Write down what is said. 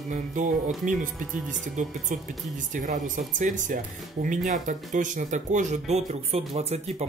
от минус 50 до 550 градусов Цельсия. У меня так точно такой же до 320, по